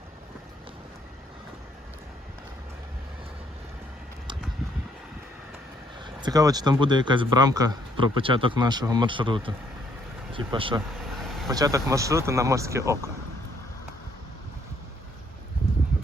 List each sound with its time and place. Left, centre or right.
6.2 s speech: centre
10.9 s vehicle: centre
11.4 s speech: centre